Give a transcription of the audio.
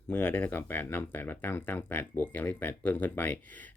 เมื่อได้เท่ากับ8นำ8มาตั้งตั้ง8บวกอย่างเลข8เพิ่มขึ้นไป